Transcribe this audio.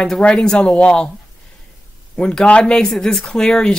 The writing's on the wall. When God makes it this clear, you